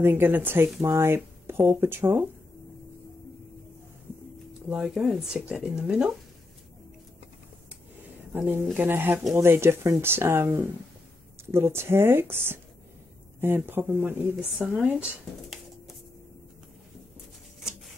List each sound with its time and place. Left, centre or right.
0.0 s speech: right
4.6 s a sound: centre
4.8 s speech: centre
5.4 s speech: centre
8.3 s speech: right
13.7 s speech: right